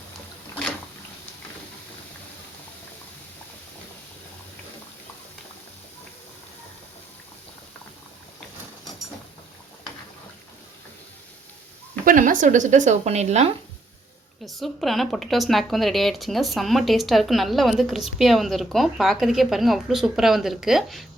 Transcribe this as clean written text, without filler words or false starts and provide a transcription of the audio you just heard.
இப்போ நம்ம சுட சுட சர்வ் பண்ணிடலாம். இப்போ சூப்பரான பொட்டேட்டோ ஸ்நாக் வந்து ரெடி ஆகிடுச்சுங்க. செம்ம டேஸ்ட்டாக இருக்கும். நல்லா வந்து கிறிஸ்பியாக வந்துருக்கும். பார்க்கறதுக்கே பாருங்கள் அவ்வளோ சூப்பராக வந்திருக்கு.